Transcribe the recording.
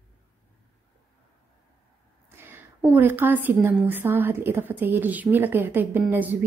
ورقة سيدنا موسى، هاد الإضافة هي اللي جميلة كيعطيه بنه زوينة.